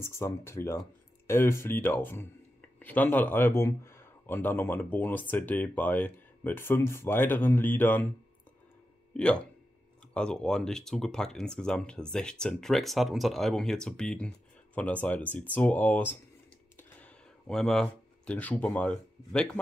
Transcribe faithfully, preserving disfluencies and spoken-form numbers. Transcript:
Insgesamt wieder elf Lieder auf dem Standardalbum und dann nochmal eine Bonus-C D bei mit fünf weiteren Liedern. Ja, also ordentlich zugepackt. Insgesamt sechzehn Tracks hat unser Album hier zu bieten. Von der Seite sieht so aus. Und wenn wir den Schuber mal wegmachen,